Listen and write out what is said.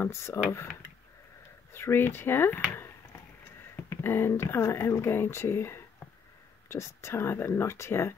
Ounce of thread here, and I am going to just tie the knot here.